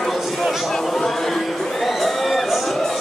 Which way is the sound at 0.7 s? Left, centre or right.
Centre.